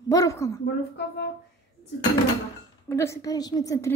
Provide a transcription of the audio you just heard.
Borówkowa. Borówkowo-cytrynowa. Bo dosypaliśmy cytryny.